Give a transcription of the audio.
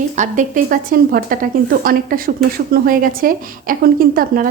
আর দেখতেই পাচ্ছেন ভর্তাটা কিন্তু অনেকটা শুকনো শুকনো হয়ে গেছে। এখন কিন্তু আপনারা